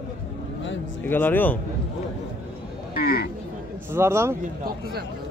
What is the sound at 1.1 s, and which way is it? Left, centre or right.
Speech, centre.